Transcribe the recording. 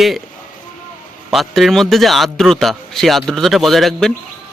পাত্রের মধ্যে যে আর্দ্রতা, সেই আর্দ্রতাটা বজায় রাখবেন।